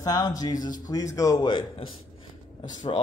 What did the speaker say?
Found Jesus. Please go away. That's for all.